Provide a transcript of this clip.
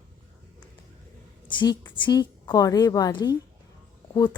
চিক চিক করে বালি।